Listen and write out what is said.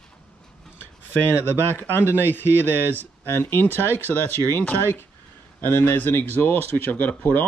Fan at the back. Underneath here there's an intake, so that's your intake. And then there's an exhaust, which I've got to put on.